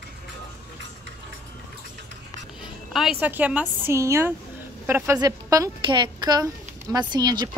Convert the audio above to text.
Ah, isso aqui é massinha pra fazer panqueca. Massinha de